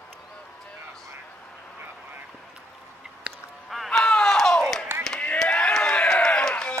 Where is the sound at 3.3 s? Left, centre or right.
Right.